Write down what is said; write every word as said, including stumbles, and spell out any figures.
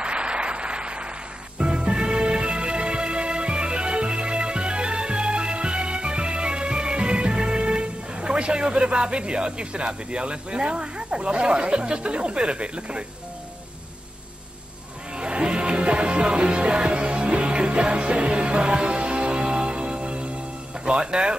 Can we show you a bit of our video? You've seen our video, Lesley, have you? No, I haven't. Well, I'll show you just, just a little bit of it. Look at it. We can dance, dance, we could dance in France. Right, now,